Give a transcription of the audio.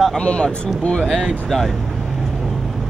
I'm on my 2 boiled eggs diet.